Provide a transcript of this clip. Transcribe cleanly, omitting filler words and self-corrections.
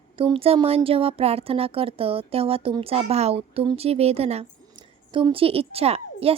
तुमचं मन जेव्हा प्रार्थना करतं तेव्हा तुमचा भाव, तुमची वेदना, तुमची इच्छा या.